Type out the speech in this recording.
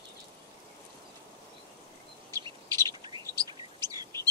(no speech)